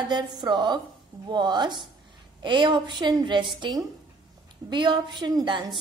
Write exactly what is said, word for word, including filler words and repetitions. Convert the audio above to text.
Frog was A option resting, B option dancing.